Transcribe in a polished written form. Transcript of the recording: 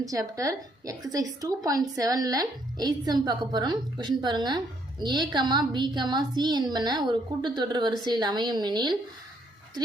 Chapter exercise 2.7இல் eighth some பார்க்க போகிறோம். Question பாருங்கள். ஏ comma B comma C என்பன ஒரு கூட்டுத்தொடர் வரிசையில் அமையும் எனில்.